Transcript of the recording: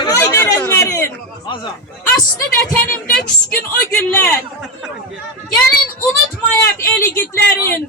Hay verənlərin. Açdı vətənimdə küskün o günlər. Gəlin unutmayaq el igidlərin.